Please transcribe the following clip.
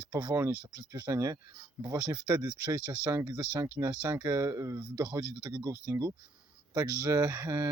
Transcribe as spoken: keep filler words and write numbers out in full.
Spowolnić to przyspieszenie, bo właśnie wtedy z przejścia ścianki, ze ścianki na ściankę dochodzi do tego ghostingu. Także.